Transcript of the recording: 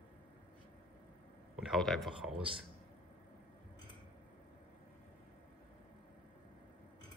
Und haut einfach raus.